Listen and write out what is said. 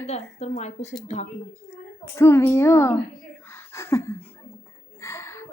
দেখ তোর মাইকোসের ঢাকনা। তুমিও।